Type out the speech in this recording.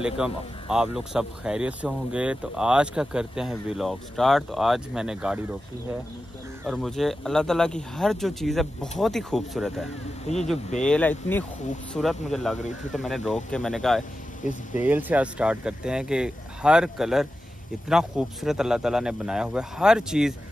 वालेकुम, आप लोग सब खैरियत से होंगे। तो आज का करते हैं व्लॉग स्टार्ट। तो आज मैंने गाड़ी रोकी है और मुझे अल्लाह ताला की हर जो चीज़ है बहुत ही खूबसूरत है। तो ये जो बेल है इतनी खूबसूरत मुझे लग रही थी, तो मैंने रोक के मैंने कहा इस बेल से आज स्टार्ट करते हैं कि हर कलर इतना खूबसूरत अल्लाह ताला ने बनाया हुआ है, हर चीज़।